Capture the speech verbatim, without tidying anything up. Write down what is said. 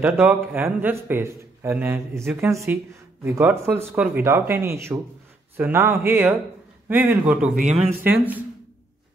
Datadog and just paste, and as you can see, we got full score without any issue. So now here we will go to V M instance.